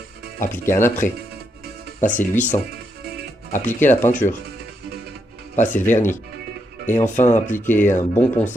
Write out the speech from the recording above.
Appliquer un apprêt. Passer le 800. Appliquer la peinture. Passer le vernis. Et enfin appliquer un bon ponçage.